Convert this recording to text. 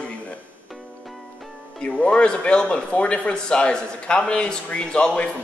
Unit. The Aurora is available in 4 different sizes, accommodating screens all the way from